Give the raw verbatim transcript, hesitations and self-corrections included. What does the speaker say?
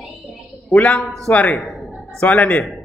Ulang suara. Soalan dia.